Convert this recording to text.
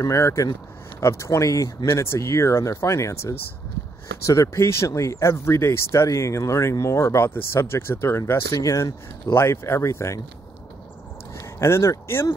American of 20 minutes a year on their finances. So they're patiently every day studying and learning more about the subjects that they're investing in, life, everything. And then they're